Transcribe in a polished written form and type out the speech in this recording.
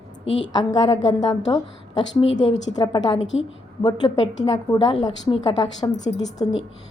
ఈ అంగార గంధంతో లక్ష్మీదేవి చిత్రపటానికి బొట్లు పెట్టినా కూడా లక్ష్మీ కటాక్షం సిద్ధిస్తుంది.